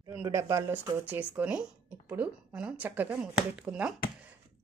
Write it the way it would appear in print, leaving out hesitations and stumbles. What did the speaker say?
రెండు డబ్బాల్లో స్టోర్ చేసుకొని ఇప్పుడు మనం చక్కగా మూత పెట్టుకుందాం.